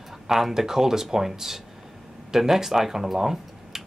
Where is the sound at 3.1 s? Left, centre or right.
Centre.